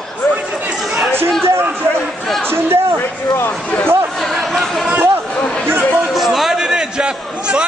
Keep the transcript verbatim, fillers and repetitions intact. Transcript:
Chin down, Jeff. Chin down. Push. Push. Slide it in, Jeff. Slide.